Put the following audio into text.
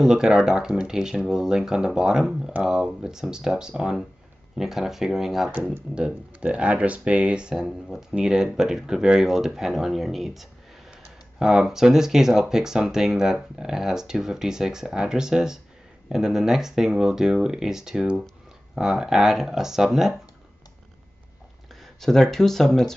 Look at our documentation. We'll link on the bottom with some steps on, kind of figuring out the address space and what's needed, but it could very well depend on your needs. So in this case, I'll pick something that has 256 addresses. And then the next thing we'll do is to add a subnet. So there are two subnets.